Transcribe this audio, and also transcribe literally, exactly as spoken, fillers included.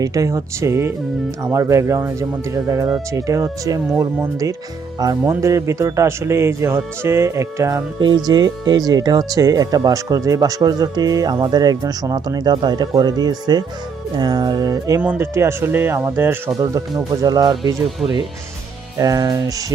এটাই হচ্ছে আমার ব্যাকগ্রাউন্ডে যে মন্দিরটা দেখা যাচ্ছে, এটাই হচ্ছে মূল মন্দির। আর মন্দিরের ভিতরটা আসলে এই যে হচ্ছে একটা, এই যে এই যে এটা হচ্ছে একটা ভাস্কর্য। এই ভাস্কর্যটি আমাদের একজন সনাতনী দাদা এটা করে দিয়েছে। আর এই মন্দিরটি আসলে আমাদের সদর দক্ষিণ উপজেলার বিজয়পুরে।